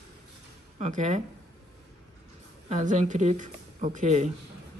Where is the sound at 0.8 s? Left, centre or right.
Right.